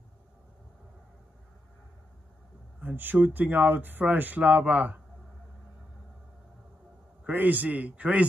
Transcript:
And shooting out fresh lava. Crazy, crazy.